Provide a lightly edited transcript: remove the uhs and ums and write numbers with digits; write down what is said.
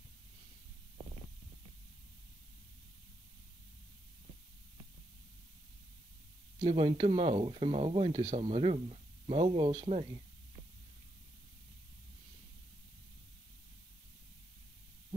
Det var inte Mao, för Mao var inte i samma rum. Mao var hos mig.